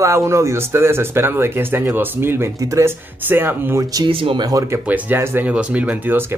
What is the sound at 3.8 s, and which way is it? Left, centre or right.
Speech, right.